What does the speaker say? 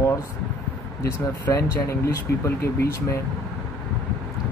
Wars, जिसमें French and English people के बीच में।